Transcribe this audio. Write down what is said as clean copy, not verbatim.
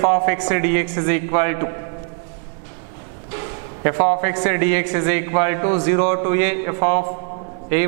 Of x dx is equal to f of x dx is equal to 0 to a f of a.